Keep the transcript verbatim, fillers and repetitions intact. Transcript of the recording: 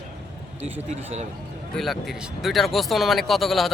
দুইশো তিরিশ হলে। দুই লাখ তিরিশ। দুইটার গোস্ত অনুমানিক কতগুলো হতে?